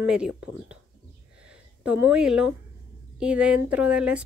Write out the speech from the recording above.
Medio punto. Tomo hilo y dentro del